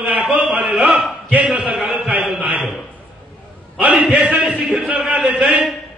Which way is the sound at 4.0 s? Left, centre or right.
Right.